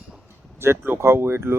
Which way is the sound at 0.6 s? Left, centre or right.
Right.